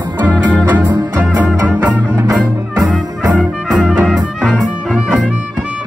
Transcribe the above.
(no speech)